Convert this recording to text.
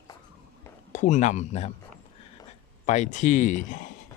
ผู้นำนะครับ ไปที่